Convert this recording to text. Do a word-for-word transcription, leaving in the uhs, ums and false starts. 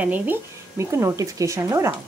అనేవి మీకు నోటిఫికేషన్లో రావు.